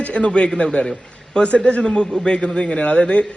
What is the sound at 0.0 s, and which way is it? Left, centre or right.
Speech, left.